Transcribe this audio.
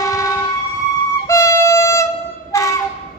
(no speech)